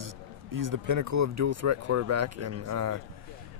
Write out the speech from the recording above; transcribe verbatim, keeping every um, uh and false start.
He's the pinnacle of dual threat quarterback, and uh,